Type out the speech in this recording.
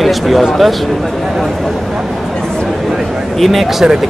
Ποιότητας. Είναι εξαιρετικά.